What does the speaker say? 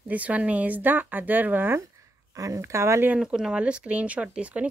This one is the other one. And కావాలి అనుకున్న వాళ్ళు స్క్రీన్ షాట్ తీసుకొని.